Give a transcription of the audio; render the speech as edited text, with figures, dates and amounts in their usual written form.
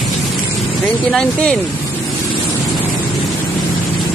2019.